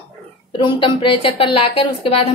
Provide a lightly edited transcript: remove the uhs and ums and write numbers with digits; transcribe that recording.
Room temperature पर लाकर उसके बाद हम।